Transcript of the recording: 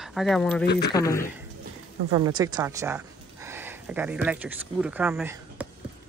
I got one of these coming from the TikTok shop. I got an electric scooter coming.